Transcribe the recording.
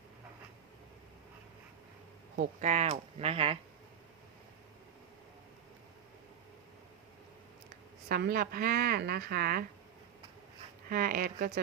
69 นะคะ สำหรับ 5 นะคะ 5 แอดก็จะ